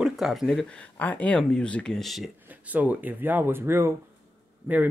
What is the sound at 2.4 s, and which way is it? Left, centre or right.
Speech, centre.